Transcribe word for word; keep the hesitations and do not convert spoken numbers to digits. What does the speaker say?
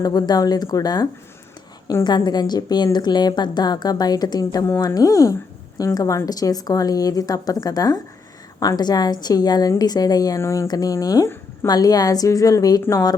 ఉండబుద్ధి అవ్వలేదు కూడా. ఇంకా అందుకని చెప్పి ఎందుకులే పద్దాక బయట తింటాము అని ఇంకా వంట చేసుకోవాలి, ఏది తప్పదు కదా, వంట చెయ్యాలని డిసైడ్ అయ్యాను. ఇంకా నేనే మళ్ళీ as usual wait normal.